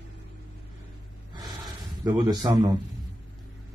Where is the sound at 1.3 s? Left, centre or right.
Centre.